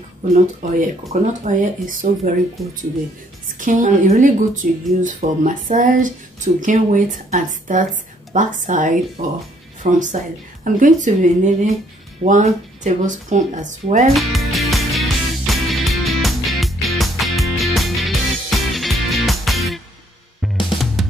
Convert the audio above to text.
Coconut oil. Coconut oil is so very good to the skin and it's really good to use for massage to gain weight at that back side or front side. I'm going to be needing 1 tablespoon as well.